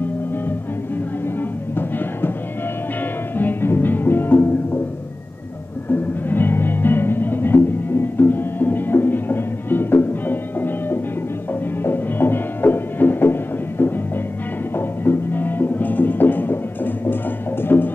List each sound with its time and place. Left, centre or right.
1.8 s music: left
3.3 s music: left
5.9 s music: left